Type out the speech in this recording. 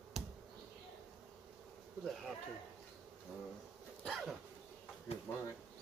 Where's that hop to? Here's mine.